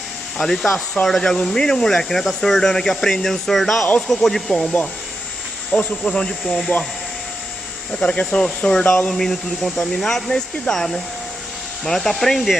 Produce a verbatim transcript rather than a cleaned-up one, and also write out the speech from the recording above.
Ali tá a sorda de alumínio, moleque, né? Tá sordando aqui, aprendendo a sordar. Ó os cocô de pombo, ó. Ó os cocôzão de pombo, ó. O cara quer sordar o alumínio tudo contaminado, não é isso que dá, né? Mas nós tá aprendendo.